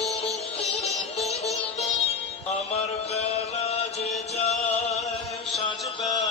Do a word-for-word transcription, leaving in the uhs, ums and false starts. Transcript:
আমার বেলা যে যায় সাঁঝ।